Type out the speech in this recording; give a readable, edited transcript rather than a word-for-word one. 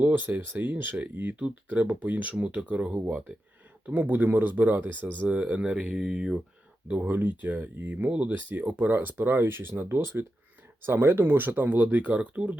Волосся і все інше, і тут треба по-іншому так реагувати. Тому будемо розбиратися з енергією довголіття і молодості, спираючись на досвід. Саме я думаю, що там владика Арктур.